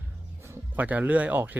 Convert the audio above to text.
กว่าจะเลื่อยออกที